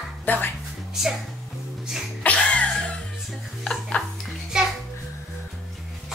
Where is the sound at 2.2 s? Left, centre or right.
Centre.